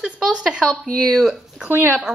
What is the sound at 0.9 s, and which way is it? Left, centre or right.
Speech, centre.